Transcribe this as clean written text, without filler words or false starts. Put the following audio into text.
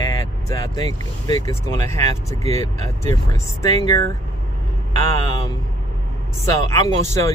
I think Vic is going to have to get a different stinger. So I'm going to show